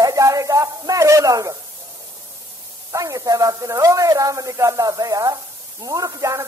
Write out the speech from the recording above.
جائے گا، میں رو لاں گا۔ تائیں صاحب آکھدے نیں، رووے رام نکالا بھیا، مورکھ جان۔